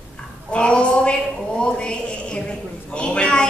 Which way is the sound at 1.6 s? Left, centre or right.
Centre.